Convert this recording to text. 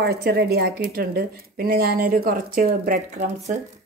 കുഴച്ച് റെഡിയാക്കിയിട്ടുണ്ട്. പിന്നെ ഞാനൊരു കുറച്ച് ബ്രെഡ് ക്രംസ്.